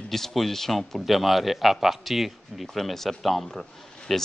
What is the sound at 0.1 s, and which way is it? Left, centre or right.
Speech, centre.